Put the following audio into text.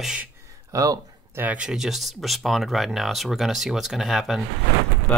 Oh, they actually just responded right now, so we're going to see what's going to happen.